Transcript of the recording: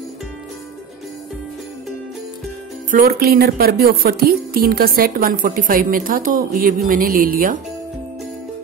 Floor cleaner पर भी offer थी, 3 का सेट 145 में था, तो ये भी मैंने ले लिया।